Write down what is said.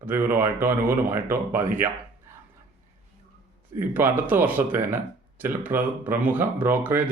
പ്രതികൂലമായിട്ടോ അനുകൂലമായിട്ടോ ബാധിക്കാം. ഇപ്പോൾ അടുത്ത വർഷത്തേന് ചില പ്രമുഖ ബ്രോക്കറേജ്.